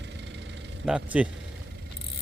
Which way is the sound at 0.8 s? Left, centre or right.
Centre.